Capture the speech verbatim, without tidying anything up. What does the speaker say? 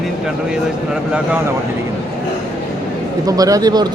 Tender ചെയ്ത് നടപ്പിലാക്കാമെന്നാണ് പറഞ്ഞിരിക്കുന്നത്. ഇപ്പം പരാതി.